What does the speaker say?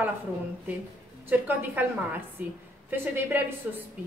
La fronte. Cercò di calmarsi, fece dei brevi sospiri.